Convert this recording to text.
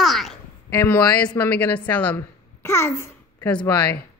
And why is Mummy going to sell them? Because. Because why?